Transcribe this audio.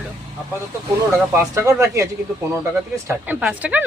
আপাতত 15 টাকা, 5 টাকার রাখি আছে, কিন্তু 15 টাকা থেকে স্টার্ট। 5 টাকা।